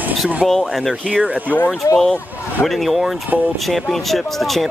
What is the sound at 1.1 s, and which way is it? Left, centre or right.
Speech, centre.